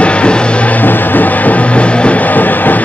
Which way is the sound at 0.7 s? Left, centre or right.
Left.